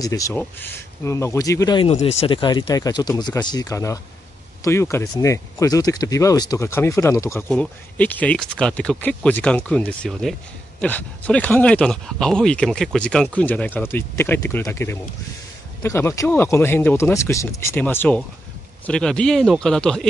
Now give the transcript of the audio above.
時でしょ。うん、まあ5時ぐらいの列車で帰りたいからちょっと難しいかな。というかですね、これずっと行くと美馬牛とか上富良野とか、この駅がいくつかあって結構時間食うんですよね。だからそれ考えると青い池も結構時間食うんじゃないかなと、行って帰ってくるだけでも。だからまあ今日はこの辺でおとなしくしてましょう。それから美瑛の丘だと